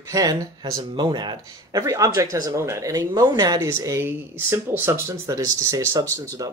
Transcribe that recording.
Pen has a monad. Every object has a monad, and a monad is a simple substance, that is to say a substance without